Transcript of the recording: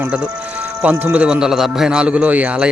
ఉండదు. 1974లో ఈ ఆలయం.